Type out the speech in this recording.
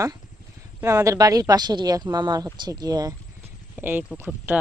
আমাদের বাড়ির পাশেরই এক মামার হচ্ছে গিয়ে এই পুকুরটা।